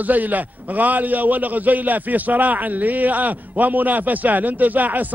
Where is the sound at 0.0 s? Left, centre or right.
Right.